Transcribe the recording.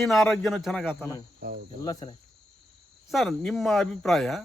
ಆರೋಗ್ಯನೂ ಚೆನ್ನಾಗಾತಲ್ಲ. ಎಲ್ಲ ಸರಿ. ಸರ್, ನಿಮ್ಮ ಅಭಿಪ್ರಾಯ?